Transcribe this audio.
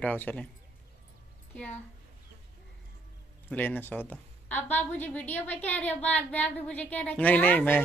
आओ चलें। क्या? लेने सौदा। अब आप मुझे वीडियो पे कह रहे हो, बाद में आपने मुझे कहना। नहीं, मैं।